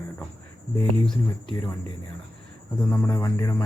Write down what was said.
കേട്ടോ. ഡെയിലി യൂസിന് പറ്റിയൊരു വണ്ടി തന്നെയാണ്. അത് നമ്മുടെ വണ്ടിയുടെ.